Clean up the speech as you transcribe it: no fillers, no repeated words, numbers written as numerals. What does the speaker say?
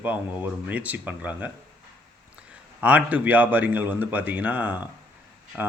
அவங்க ஒரு முயற்சி பண்ணுறாங்க. ஆட்டு வியாபாரிகள் வந்து பார்த்திங்கன்னா.